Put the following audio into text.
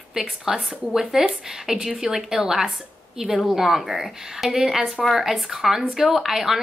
Fix Plus with this, I do feel like it'll last even longer. And then as far as cons go, I